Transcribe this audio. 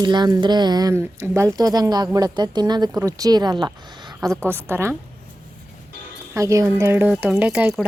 ಇಲ್ಲಾಂದರೆ ಬಲ್ತೋದಂಗೆ ಆಗ್ಬಿಡುತ್ತೆ, ತಿನ್ನೋದಕ್ಕೆ ರುಚಿ ಇರಲ್ಲ. ಅದಕ್ಕೋಸ್ಕರ ಹಾಗೆ ಒಂದೆರಡು ತೊಂಡೆಕಾಯಿ ಕೂಡ.